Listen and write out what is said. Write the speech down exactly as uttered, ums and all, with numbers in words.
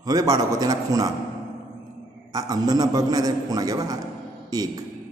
હવે બાળકો, તેના ખૂણા, આ અંદરના ભાગના તેને ખૂણા કહેવાય. આ એક.